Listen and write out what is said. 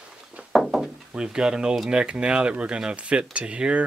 We've got an old neck now that we're going to fit to here.